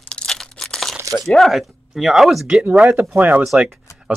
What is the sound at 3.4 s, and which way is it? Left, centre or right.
Speech, centre.